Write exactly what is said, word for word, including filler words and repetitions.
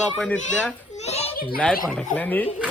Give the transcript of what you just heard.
आपण इथल्या लाय भडकल्या नाही.